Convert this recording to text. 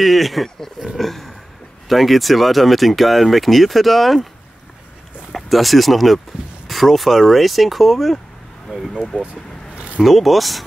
Dann geht's hier weiter mit den geilen McNeil-Pedalen. Das hier ist noch eine Profile Racing Kurbel. Nee, die No-Boss. No-Boss?